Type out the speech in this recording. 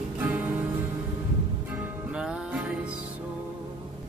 My soul.